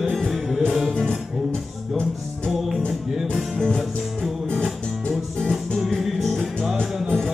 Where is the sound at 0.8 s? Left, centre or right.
Centre.